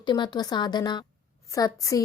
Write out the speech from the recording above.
మూర్తిమత్వ సాధన, సత్సీ.